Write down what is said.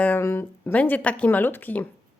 Będzie taki malutki.